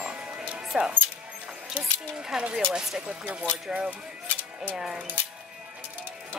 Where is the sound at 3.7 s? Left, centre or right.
Centre.